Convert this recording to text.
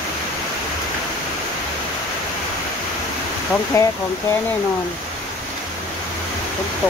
ของแท้ ของแท้แน่นอน ฝนตก